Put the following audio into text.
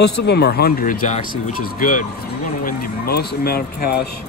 Most of them are hundreds actually, which is good. We want to win the most amount of cash.